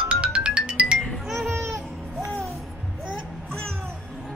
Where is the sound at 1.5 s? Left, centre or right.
Right.